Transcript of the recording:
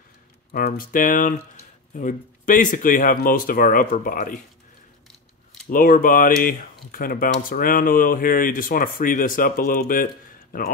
Arms down, and we basically have most of our upper body. Lower body, we'll kind of bounce around a little here. You just want to free this up a little bit. And